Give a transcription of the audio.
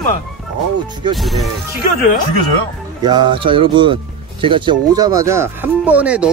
어우, 죽여주네. 죽여줘요? 죽여줘요? 야, 자, 여러분, 제가 진짜 오자마자 한 번에.